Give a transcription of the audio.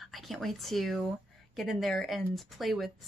I can't wait to get in there and play with